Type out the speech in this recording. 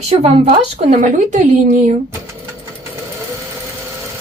Якщо вам важко, намалюйте лінію.